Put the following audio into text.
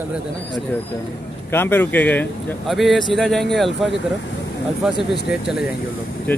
चल रहे थे ना। अच्छा, कहाँ पे रुके गए? अभी ये सीधा जाएंगे अल्फा की तरफ, अल्फा से फिर स्टेट चले जाएंगे वो लोग।